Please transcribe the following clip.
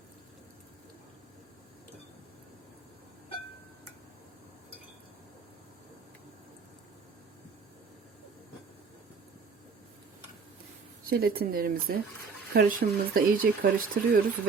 Jelatinlerimizi karışımımızda iyice karıştırıyoruz.